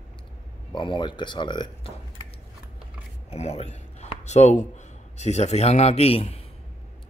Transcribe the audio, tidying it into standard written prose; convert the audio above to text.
Vamos a ver qué sale de esto. Vamos a ver. So, si se fijan aquí,